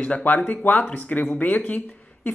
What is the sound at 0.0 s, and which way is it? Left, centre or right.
Speech, left.